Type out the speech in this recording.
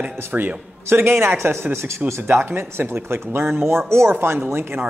is for you. So to gain access to this exclusive document, simply click Learn More or find the link in our